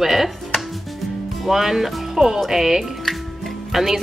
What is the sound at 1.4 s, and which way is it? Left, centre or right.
A woman's voice, centre.